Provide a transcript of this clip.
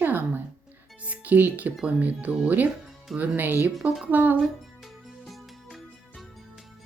Скільки помідорів в неї поклали?